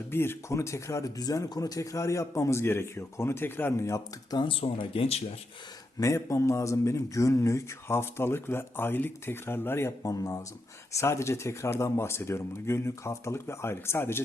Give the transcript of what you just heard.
Bir, konu tekrarı, düzenli konu tekrarı yapmamız gerekiyor. Konu tekrarını yaptıktan sonra gençler ne yapmam lazım benim? Günlük, haftalık ve aylık tekrarlar yapmam lazım. Sadece tekrardan bahsediyorum bunu. Günlük, haftalık ve aylık. Sadece.